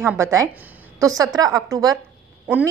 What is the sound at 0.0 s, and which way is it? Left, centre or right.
A woman's voice, centre.